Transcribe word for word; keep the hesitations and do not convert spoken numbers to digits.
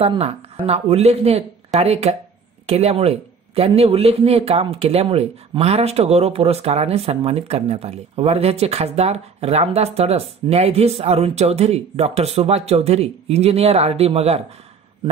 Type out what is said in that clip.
त्यांना उल्लेखनीय कार्य केल्यामुळे त्यांनी उल्लेखनीय काम केल्यामुळे महाराष्ट्र गौरव पुरस्काराने सन्मानित करण्यात आले. वर्ध्याचे खासदार रामदास तडस, न्यायाधीश Arun Chaudhary, doctor Subhash Chaudhari, engineer R D Magar.